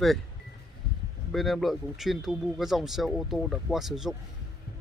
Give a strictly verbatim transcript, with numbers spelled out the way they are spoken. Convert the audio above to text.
Về bên em Lợi cũng chuyên thu mua cái dòng xe ô tô đã qua sử dụng.